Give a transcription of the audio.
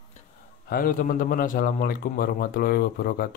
Halo teman-teman, assalamualaikum warahmatullahi wabarakatuh.